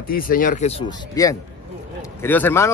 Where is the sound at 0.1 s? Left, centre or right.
Left.